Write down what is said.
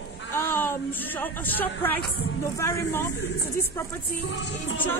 ShopRite Novare Mall to this property is just